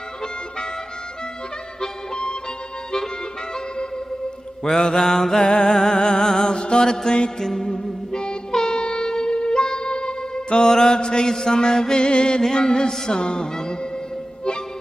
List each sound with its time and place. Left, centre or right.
4.6 s music: centre
6.5 s mantra: left
6.9 s music: centre
8.5 s music: centre
8.7 s wind instrument: left
9.8 s music: left
10.7 s music: centre
11.0 s mantra: left
12.4 s music: centre